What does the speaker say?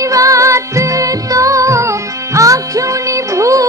વાત તો આંખ્યોની.